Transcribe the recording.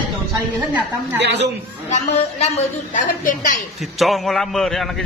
Thịt chó không có lá mơ thì ăn cái.